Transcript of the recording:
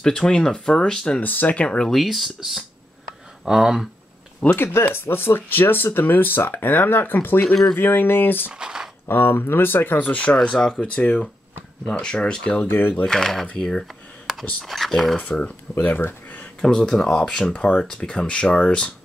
Between the first and the second releases. Look at this. Let's look just at the Musai. And I'm not completely reviewing these. The Musai comes with Char's Zaku 2. Not Char's Gelgoog like I have here. Just there for whatever. Comes with an option part to become Char's.